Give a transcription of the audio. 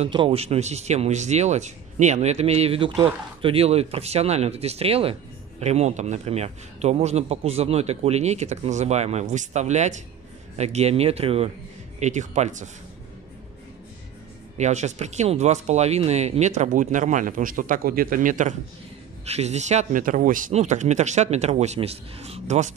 Центровочную систему сделать. Не, ну это имею в виду, кто делает профессионально вот эти стрелы, ремонтом, например, то можно по кузовной такой линейке, так называемой, выставлять геометрию этих пальцев. Я вот сейчас прикинул, 2,5 метра будет нормально, потому что так вот где-то метр 60, метр 8, ну так, метр 60, метр 80. Два с